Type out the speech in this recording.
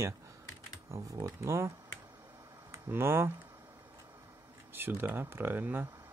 Вот, но сюда, правильно.